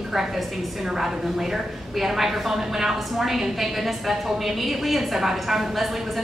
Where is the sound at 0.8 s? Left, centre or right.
Centre.